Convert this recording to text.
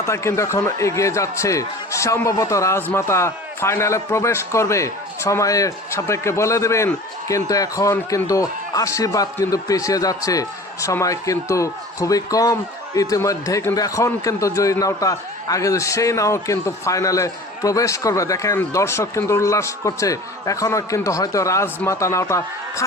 কিন্তু এখন এগিয়ে যাচ্ছে, সম্ভবত রাজমাতা ফাইনালে প্রবেশ করবে, সময়ের সাপেক্ষে বলে দেবেন। কিন্তু এখন কিন্তু আশীর্বাদ কিন্তু পিছিয়ে যাচ্ছে, সময় কিন্তু খুবই কম। ইতিমধ্যে কিন্তু এখন কিন্তু যে নাওটা আগে সেই নাও কিন্তু ফাইনালে প্রবেশ করবে। দেখেন দর্শক কিন্তু উল্লাস করছে, এখনো কিন্তু হয়তো রাজমাতা নাওটা।